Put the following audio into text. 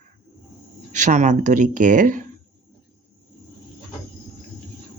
সামান্তরিকের।